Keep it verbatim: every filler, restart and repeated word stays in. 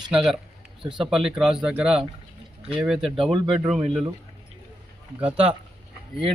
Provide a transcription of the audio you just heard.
Nagar Sirsapalli cross దగ్గర ఏవైతే double bedroom ఇల్లులు గత.